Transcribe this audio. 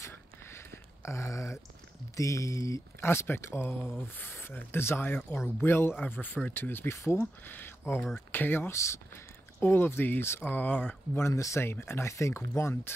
the aspect of desire or will I've referred to as before, or chaos. All of these are one and the same, and I think want